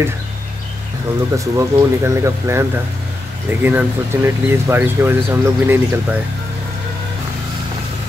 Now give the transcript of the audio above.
हम लोग का सुबह को निकलने का प्लान था, लेकिन अनफॉर्चुनेटली इस बारिश की वजह से हम लोग भी नहीं निकल पाए।